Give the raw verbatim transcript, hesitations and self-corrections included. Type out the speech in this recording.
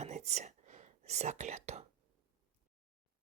Заклято.